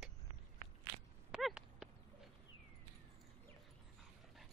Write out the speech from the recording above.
Run.